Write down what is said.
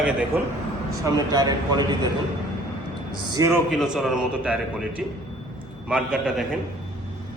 আগে দেখুন, সামনে টায়ারের কোয়ালিটি দেখুন, 0 কিলো চলার মতো টায়ারের কোয়ালিটি। মাডগার্ডটা দেখেন।